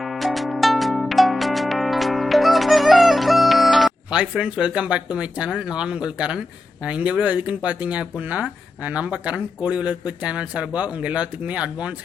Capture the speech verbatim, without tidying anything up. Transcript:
Hi friends, welcome back to my channel. நான் உங்கள் கரண். அஹ் இந்த வீடியோ எதுக்குன்னு பார்த்தீங்க அப்படின்னா, அஹ் நம்ம கரண் கோழி வளர்ப்பு சேனல் சார்பாக உங்கள் எல்லாத்துக்குமே அட்வான்ஸ்.